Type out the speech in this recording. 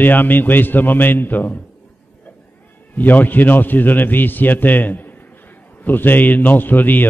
Preghiamo in questo momento. Gli occhi nostri sono fissi a te. Tu sei il nostro Dio.